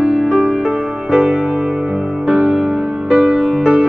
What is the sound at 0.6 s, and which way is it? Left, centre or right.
Music, centre.